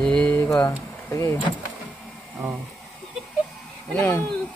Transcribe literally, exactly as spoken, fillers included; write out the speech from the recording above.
Sige ko. Sige. Oh. Sige.